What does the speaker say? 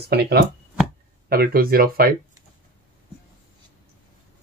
பண்ணிக்கலாம். 2205.